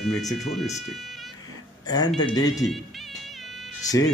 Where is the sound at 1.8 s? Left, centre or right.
Centre.